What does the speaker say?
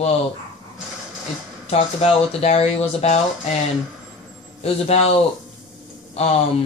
Well, it talked about what the diary was about, and it was about,